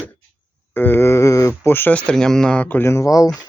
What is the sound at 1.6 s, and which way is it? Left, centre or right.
Speech, left.